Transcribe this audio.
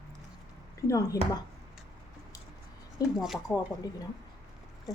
พี่น้องเห็นบ่ มีหัวปลาค่อพร้อมเด้พี่น้อง